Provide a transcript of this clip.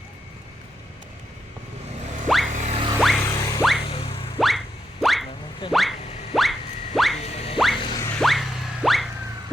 Naman siya, no?